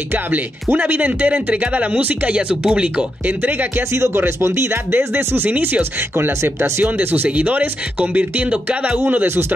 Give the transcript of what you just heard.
Impecable. Una vida entera entregada a la música y a su público. Entrega que ha sido correspondida desde sus inicios, con la aceptación de sus seguidores, convirtiendo cada uno de sus